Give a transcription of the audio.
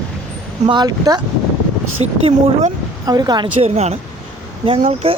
Malta city മുഴുവൻ അവർ കാണിച്ചു തരുന്നതാണ്. ഞങ്ങൾക്ക്.